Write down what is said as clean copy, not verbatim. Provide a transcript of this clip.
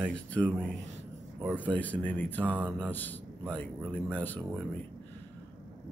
Next to me or facing any time. That's like really messing with me.